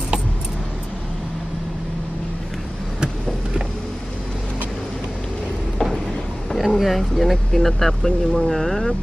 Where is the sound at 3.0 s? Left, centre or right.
Right.